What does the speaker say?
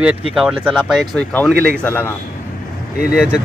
Wait की कावड़ ले चला पा 151 की लेके चला। इसलिए।